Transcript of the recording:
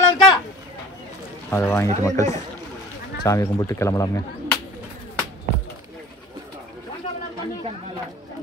அதை வாங்கிட்டு மக்கள் சாமி கும்பிட்டு கிளம்பலாமுங்க.